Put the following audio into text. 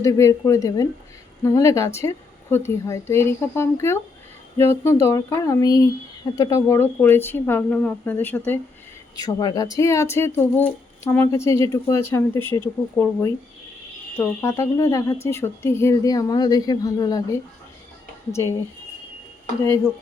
বের করে দেবেন, নাহলে গাছের ক্ষতি হয়। তো এরিকা পামকেও যত্ন দরকার। আমি এতটা বড় করেছি, ভাবলাম আপনাদের সাথে, সবার কাছেই আছে, তবু আমার কাছে যেটুকু আছে আমি তো সেটুকু করবই। তো পাতাগুলো দেখাচ্ছি, সত্যি হেলদি, আমারও দেখে ভালো লাগে যে যাই হোক।